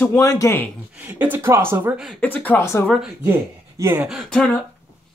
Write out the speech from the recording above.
One game. It's a crossover. It's a crossover. Yeah, yeah. Turn up.